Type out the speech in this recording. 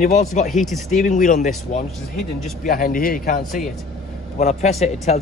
You've also got heated steering wheel on this one, which is hidden just behind here, you can't see it. But when I press it, it tells